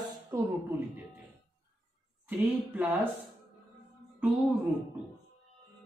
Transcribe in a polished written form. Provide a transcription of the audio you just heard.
2 √2 लिख देते हैं, 3 प्लस 2 √2।